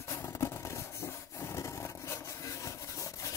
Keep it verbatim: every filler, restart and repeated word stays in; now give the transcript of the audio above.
(no speech)